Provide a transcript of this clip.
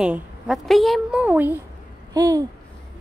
Wat ben jij mooi. Hey.